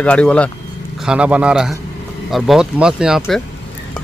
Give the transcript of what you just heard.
गाड़ी वाला खाना बना रहा है और बहुत मस्त यहाँ पे।